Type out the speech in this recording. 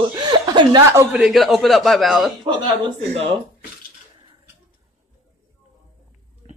I'm not opening. Gonna open up my mouth. Hold on, listen though.